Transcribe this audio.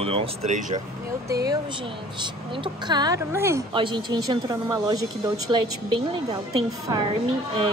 Vou levar uns 3 já. Meu Deus, gente. Muito caro, né? Ó, gente, a gente entrou numa loja aqui do Outlet bem legal. Tem Farm,